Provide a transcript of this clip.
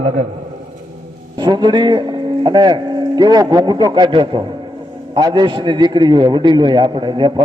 લગ્ન સુંદડી અને કેવો ઘૂંઘટો કાઢ્યો હતો. આ દેશની દીકરીઓએ, વડીલોએ, આપણે જે.